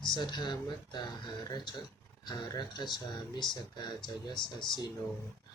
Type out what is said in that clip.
Sadāmattā hāragajā missakā ca yasassino.